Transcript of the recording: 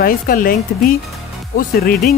Device का length भी उस रीडिंग।